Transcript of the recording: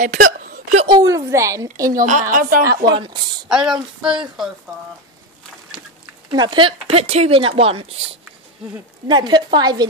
Put all of them in your mouth at once. I've done 3 so far. No, put 2 in at once. No, put 5 in.